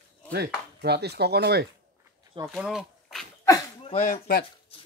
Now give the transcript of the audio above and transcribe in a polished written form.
Nih, berarti saka kono we. Saka kono kowe bet.